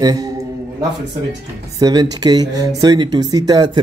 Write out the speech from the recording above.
Roughly 70K. 70K. So hii ni two seater.